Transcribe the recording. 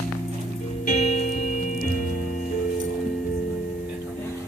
(no speech)